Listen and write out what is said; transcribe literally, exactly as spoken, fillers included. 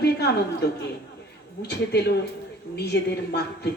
বিবেকানন্দকে মুছে দিল নিজেদের মাতৃ।